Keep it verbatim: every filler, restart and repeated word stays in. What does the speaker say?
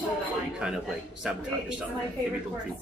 Or you kind of like sabotage yourself if you don't drink.